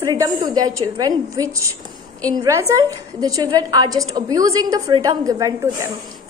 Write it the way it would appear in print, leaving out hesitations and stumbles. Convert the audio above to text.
Freedom to their children, which in result the children are just abusing the freedom given to them.